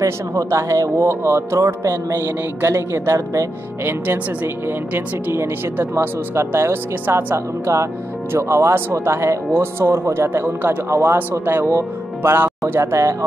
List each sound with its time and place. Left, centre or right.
0.0 s speech: right
4.6 s speech: right
10.9 s speech: right